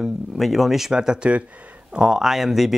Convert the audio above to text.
egy valami ismertetőt a IMDb.